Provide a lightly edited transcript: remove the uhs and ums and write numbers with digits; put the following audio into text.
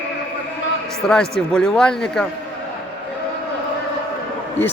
Страсті вболівальника. І